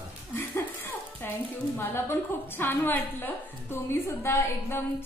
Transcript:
Thank you. मला पण खूप छान वाटलं. तुम्ही सुद्धा एकदम.